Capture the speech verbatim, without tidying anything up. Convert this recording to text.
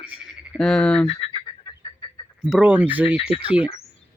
Е, бронзові такі.